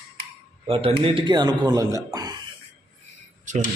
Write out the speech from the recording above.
వాటన్నిటికీ అనుకూలంగా చూడండి.